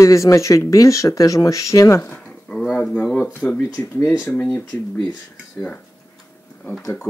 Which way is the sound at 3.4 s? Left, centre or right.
Left.